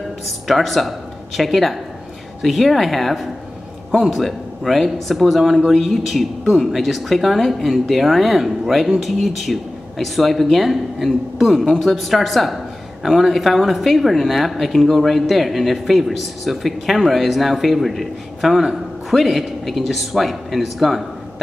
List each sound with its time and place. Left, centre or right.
0.5 s a woman's voice: centre